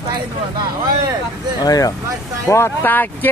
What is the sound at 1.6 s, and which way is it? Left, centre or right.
Speech, left.